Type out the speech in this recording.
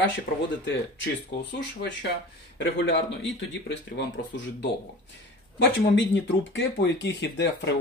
Краще проводити чистку осушувача регулярно, і тоді пристрій вам прослужить довго. Бачимо мідні трубки, по яких іде фреон.